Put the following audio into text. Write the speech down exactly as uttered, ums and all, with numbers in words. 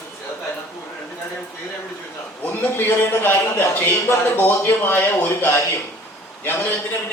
ചേർത്ത് അതിനകത്ത് ഒരു രണ്ട് കാര്യം ക്ലിയർ ചെയ്യാൻ വേണ്ടി ചോദിച്ചതാണ്. ഒന്നും ക്ലിയർ ചെയ്യേണ്ട കാര്യമില്ല. ചേംബറിന് ബോധ്യമായ ഒരു കാര്യം ഞങ്ങൾ എന്തിനാ പിന്നെ?